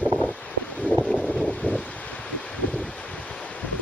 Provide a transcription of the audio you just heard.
(no speech)